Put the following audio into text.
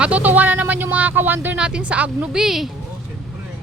Matutuwa na naman yung mga ka-wonder natin sa Agnobi. Oo, siyempre.